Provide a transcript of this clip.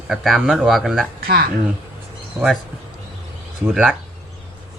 เอาตามมันออกกันละ ค่ะ เพราะว่าสูตรหลัก